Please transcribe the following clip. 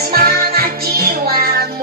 Semangat jiwamu.